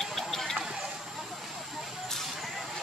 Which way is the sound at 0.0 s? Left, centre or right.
Centre.